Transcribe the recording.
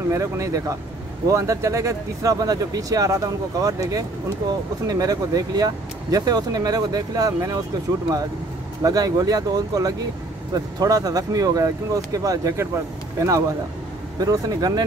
मेरे को नहीं देखा, वो अंदर चले गए। तीसरा बंदा जो पीछे आ रहा था उनको कवर देके उनको, उसने मेरे को देख लिया। जैसे उसने मेरे को देख लिया, मैंने उसको शूट मार लगाई गोलियां, तो उनको लगी तो थोड़ा सा ज़ख्मी हो गया क्योंकि उसके पास जैकेट पर पहना हुआ था। फिर उसने गन्ने।